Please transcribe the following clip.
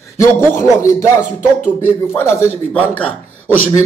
You go club, dey dance, you talk to babe, you find out say she be banker or she be.